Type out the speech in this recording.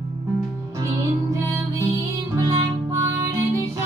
Intervene blackboard and.